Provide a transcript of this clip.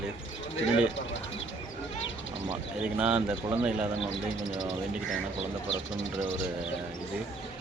பின்னாடி ஆமாம், எதுக்குன்னா அந்த குழந்தை இல்லாதவங்க வந்து கொஞ்சம் வேண்டிக்கிட்டாங்கன்னா குழந்தை பிறக்குன்ற ஒரு இது.